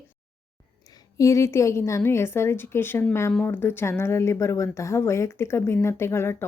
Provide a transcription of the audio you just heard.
ಈ ರೀತಿಯಾಗಿ ನಾನು SR education ma'am ಅವ್ರದ್ದು ಚಾನಲಲ್ಲಿ ಬರುವಂತಹ ವೈಯಕ್ತಿಕ ಭಿನ್ನತೆಗಳ.